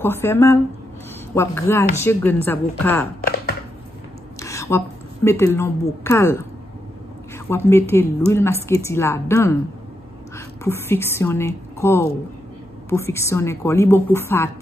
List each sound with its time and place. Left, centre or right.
0.0 s a woman's voice: centre
3.2 s a sound: left
4.4 s speech: centre
7.4 s a woman's voice: centre